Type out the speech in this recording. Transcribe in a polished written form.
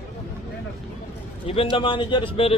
Even the manager is very